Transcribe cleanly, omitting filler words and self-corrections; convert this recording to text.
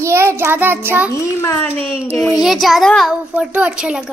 ये ज्यादा अच्छा नहीं मानेंगे। ये ज्यादा फोटो अच्छा लगा।